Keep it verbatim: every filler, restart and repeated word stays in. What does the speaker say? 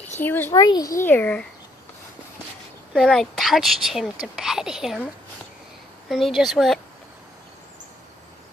He was right here. Then I touched him to pet him. Then he just went.